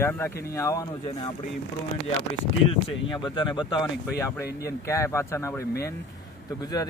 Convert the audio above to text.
ધ્યાન રાખીને અહીંયા આવવાનું છે અને આપણી ઇમ્પ્રુવમેન્ટ જે આપણી સ્કિલ છે અહીંયા બધાને બતાવવાની કે ભાઈ, આપણે ઇન્ડિયન ક્યાંય પાછા ના આપણે મેન તો ગુજરાતી.